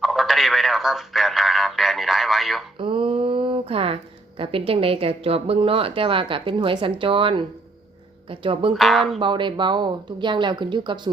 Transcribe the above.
เอาลอตเตอรี่ไปแล้วครับ 8558 นี่หลายใบอยู่ โอ้ ค่ะ ก็เป็นจั่งใดก็จอบเบิ่งเนาะ แต่ว่าก็เป็นหวยสัญจร ก็จอบเบิ่งก่อน เบาได้เบา ทุกอย่างแล้วขึ้นอยู่กับสู